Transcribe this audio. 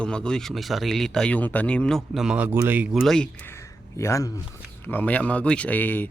Mga gawiks, may sarili tayong tanim, no, ng mga gulay-gulay. Yan. Mamaya, mga gawiks, ay.